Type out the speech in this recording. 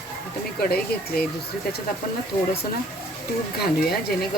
आता मी कढई घेतली आहे दुसरी, त्याच्यात आपण ना थोडंसं ना तूप घालूया, जेणेकरून.